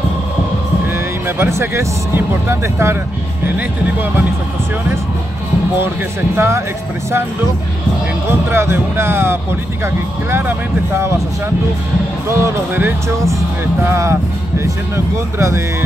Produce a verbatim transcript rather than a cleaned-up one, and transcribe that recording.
Eh, y me parece que es importante estar en este tipo de manifestaciones porque se está expresando en contra de una política que claramente está avasallando todos los derechos, está yendo en contra de